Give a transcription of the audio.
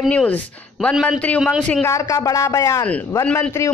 News. One मंत्री उमंग सिंघार का बड़ा बयान। वन मंत्री।